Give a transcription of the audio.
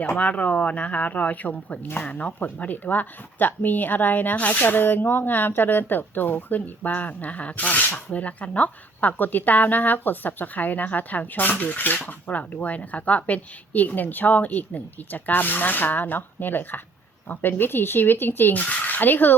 ดี๋ยวมารอนะคะ รอชมผลงานเนาะผลผลิตว่าจะมีอะไรนะคะ เจริญงอกงามเจริญเติบโตขึ้นอีกบ้างนะคะ ก็ฝากด้วยละกันเนาะฝากกดติดตามนะคะ กด subscribe นะคะ ทางช่อง YouTube ของพวกเราด้วยนะคะ ก็เป็นอีกหนึ่งช่องอีกหนึ่งกิจกรรมนะคะเนาะนี่เลยค่ะเนาะเป็นวิถีชีวิตจริง ๆ อันนี้คือ